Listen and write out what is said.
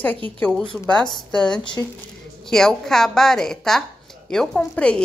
Esse aqui que eu uso bastante, que é o Cabaré, tá? Eu comprei